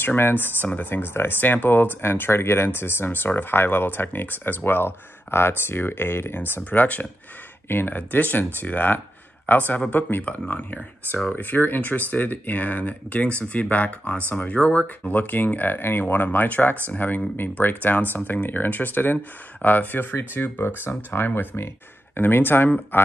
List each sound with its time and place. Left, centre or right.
0.0 s speech: left
7.6 s speech: left